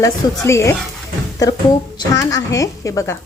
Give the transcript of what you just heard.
सुचली आहे, तर खूप छान आहे हे बघा.